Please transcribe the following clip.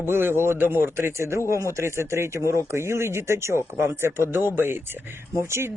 Робили голодомор в 32-му, 33-му року, їли діточок. Вам це подобається? Мовчіть.